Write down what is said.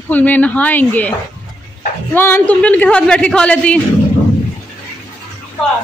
Pool में नहाएंगे। वहाँ तुम भी उनके साथ बैठ के खा लेती।